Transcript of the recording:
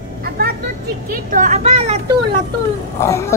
Apa tu chiquito, apa la tu.